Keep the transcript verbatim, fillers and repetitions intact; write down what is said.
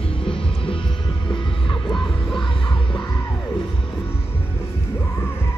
(no speech)